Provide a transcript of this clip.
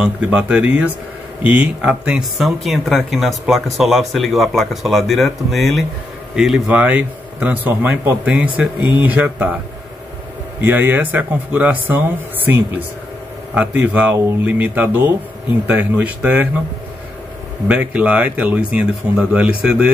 Banco de baterias e a tensão que entrar aqui nas placas solares, você ligou a placa solar direto nele, ele vai transformar em potência e injetar. E aí essa é a configuração simples. Ativar o limitador interno ou externo, backlight, a luzinha de fundo do LCD.